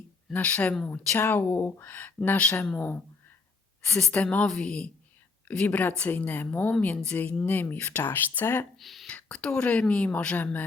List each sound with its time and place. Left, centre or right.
0.3 s speech: left
3.8 s a woman's voice: centre
8.8 s speech: centre
9.0 s a woman's voice: centre